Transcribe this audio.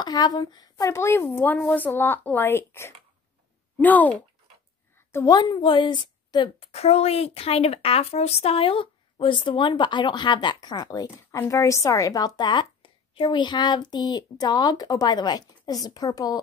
Have them, but I believe one was a lot like... No! The one was the curly kind of afro style was the one, but I don't have that currently. I'm very sorry about that. Here we have the dog. Oh, by the way, this is a purple.